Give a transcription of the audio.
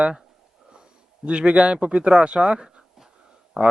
Dziś biegałem po Pietraszach, a